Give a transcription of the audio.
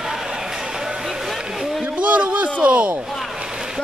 You blew the whistle!